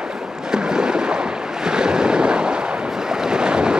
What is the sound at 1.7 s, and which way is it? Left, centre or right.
Vehicle, right.